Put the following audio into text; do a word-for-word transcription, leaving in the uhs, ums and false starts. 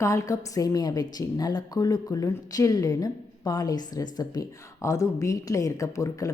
கால் cup சேமியா வச்சு நல்லா குளு குளுன்னு சில்லுன்னு பாலைஸ் ரெசிபி. அதுவும் வீட்டில் இருக்க பொருட்களை.